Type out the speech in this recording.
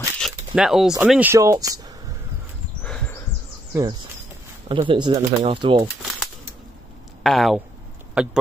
Nettles. I'm in shorts. Yes. I don't think this is anything after all. Ow. I